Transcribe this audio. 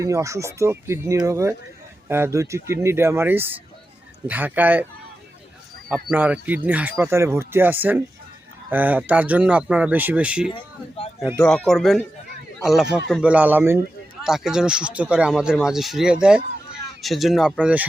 তিনি অসুস্থ, কিডনি রোগে, দুইটি কিডনি ড্যামারিজ, ঢাকায় আপনার কিডনি হাসপাতালে ভর্তি আছেন। তার জন্য আপনারা বেশি বেশি দোয়া করবেন। আল্লাহ পাক রব্বুল আলামিন তাকে যেন সুস্থ করে আমাদের মাঝে ফিরিয়ে দেয়, সেজন্য আপনাদের।